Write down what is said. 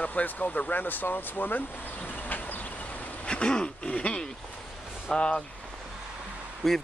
A place called the Renaissance Woman. We've